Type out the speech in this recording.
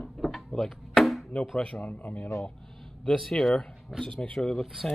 With like no pressure on me at all. This here, let's just make sure they look the same.